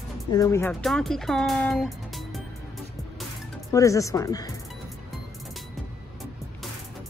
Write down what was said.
And then we have Donkey Kong. What is this one?